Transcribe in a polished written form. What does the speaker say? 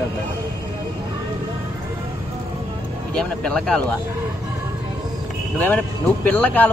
ఇదేమైనా పిల్ల కాలువ? నువ్వు పిల్ల కాలువ.